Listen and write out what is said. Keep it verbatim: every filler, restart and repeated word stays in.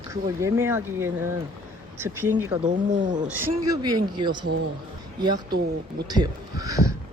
그걸 예매하기에는 제 비행기가 너무 신규 비행기여서 예약도 못해요.